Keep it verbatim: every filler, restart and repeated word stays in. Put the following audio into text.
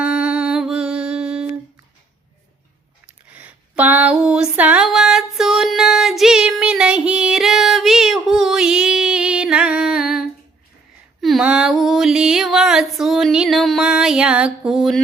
पाऊसा वाचून जिमीन हिरवी होईना, माऊली वाचून माया कुणा.